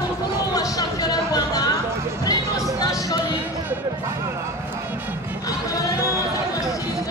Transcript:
Mukuru wa shampiyona y'u Rwanda, Primus National League, akaba rero.